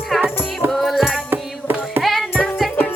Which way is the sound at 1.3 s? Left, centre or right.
Right.